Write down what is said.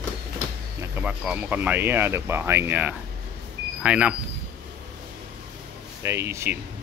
Này, các bác có một con máy được bảo hành 2 năm. Đây i9.